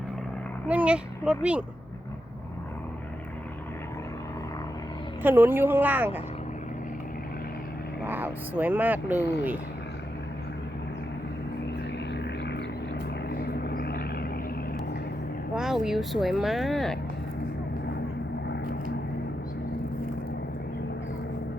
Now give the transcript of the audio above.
นั่นไง รถวิ่ง ถนนอยู่ข้างล่างค่ะ ว้าว สวยมากเลย ว้าว วิวสวยมาก